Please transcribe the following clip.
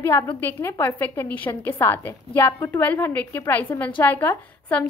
भी आप लोग देख लें, परफेक्ट कंडीशन के साथ है। ये आपको 1200 के प्राइस में मिल जाएगा।